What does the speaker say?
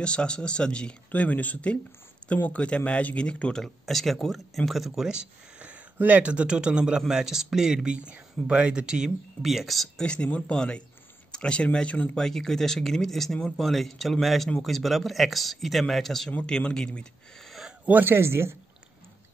سُہ ہسا ٲس 40۔ تُہۍ ؤنِو سا تیٚلہِ تِمو کۭتیٛاہ میچ گِنٛدِکھ ٹوٹل۔ اَسہِ کیٛاہ کوٚر؟ اَمہِ خٲطرٕ کوٚر اَسہِ let the total number of matches played be by the team be x۔ أسۍ نِمون پانَے۔ اَسہِ چھَنہٕ میچَن ہُنٛد پَے کہِ کۭتیٛاہ چھِ گِنٛدمٕتۍ، أسۍ نِمون پانَے۔ چلو، میچ نِموکھ أسۍ برابر x، ییٖتیٛاہ میچ ہسا چھِ یِمو ٹیٖمَن گِنٛدمٕتۍ۔ اورٕ چھِ اَسہِ دِتھ۔